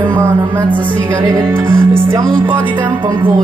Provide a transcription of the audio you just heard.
In mano e mezza sigaretta, restiamo un po' di tempo ancora.